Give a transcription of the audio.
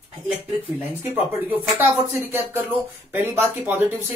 Electric field lines की property को फटाफट से रिकैप कर लो। पहली बात की पॉजिटिव से।